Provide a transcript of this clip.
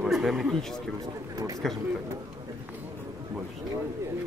Наверное, этнический русский, вот скажем так, больше.